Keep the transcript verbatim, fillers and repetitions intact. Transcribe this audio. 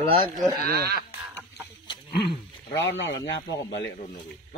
Rono lho, nyapa kok balik rono kuwi.